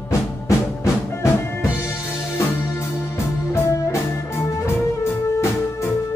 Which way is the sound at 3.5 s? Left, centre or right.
Left.